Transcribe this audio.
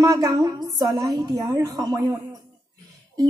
গাঁও জ্বলাই দিয়াৰ সময়ত।